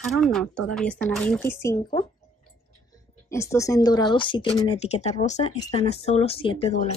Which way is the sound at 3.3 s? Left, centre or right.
Centre.